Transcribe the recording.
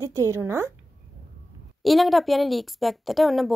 තේරුණා. ඊළඟට අපි යන්නේ ලීක්ස් පැත්තට. ඔන්න.